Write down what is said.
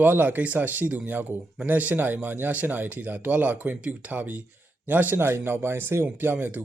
သွားလာကိစ္စရှိသူများကို မနက်၈နာရီမှည၈နာရီထိသာ သွားလာခွင့်ပြုထားပြီး ည၈နာရီနောက်ပိုင်း ဆေးရုံပြမဲ့သူ